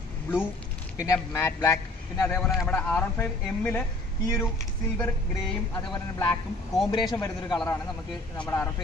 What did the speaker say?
Blue, പിന്നെ മാറ്റ് black, പിന്നെ അതേപോലെ നമ്മുടെ R15 എമ്മിൽ ഈ ഒരു സിൽവർ ഗ്രേയും അതേപോലെ തന്നെ ബ്ലാക്കും കോമ്പിനേഷൻ വരുന്നൊരു കളറാണ് നമുക്ക് നമ്മുടെ R15.